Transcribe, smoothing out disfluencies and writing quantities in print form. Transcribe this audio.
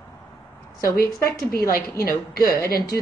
So we expect to be like, you know, good and do